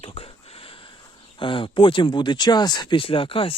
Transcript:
Потім буде час після акації.